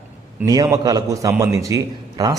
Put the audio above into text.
నియామకాలకు సంబంధించి రాష్ట్ర